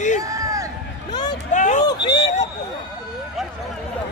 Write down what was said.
Não, fica, pô!